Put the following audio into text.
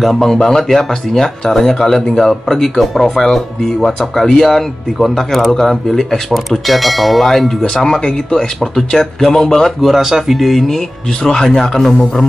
Gampang banget ya pastinya. Caranya kalian tinggal pergi ke profile di WhatsApp kalian, di kontaknya, lalu kalian pilih export to chat atau Line juga sama kayak gitu, export to chat. Gampang banget, gue rasa video ini justru hanya akan